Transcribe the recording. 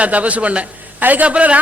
தபசு பண்ண. அதுக்கப்புறம்.